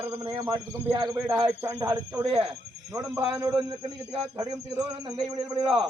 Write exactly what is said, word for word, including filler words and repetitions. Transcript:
ಮನೆಯ ಮಾಡಿದ ಗೊಂಬೆ ಆಗಬೇಡ ಚಾಂಡಾಲ ಚೌಡೆಯ. ನೋಡಂಬ ನೋಡು, ನಿನ್ನ ಕಣ್ಣಿಗೆ ಖಡ್ಗಂ ತೆಗೆದು ನನ್ನ ಅಂಗೈ ಉಳಿಯಲ್ ಬಿಡಿರೋ.